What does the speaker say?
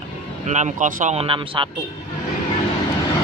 6061.